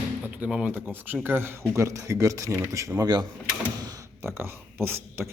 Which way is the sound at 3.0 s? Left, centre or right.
Right.